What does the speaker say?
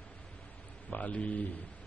บาลี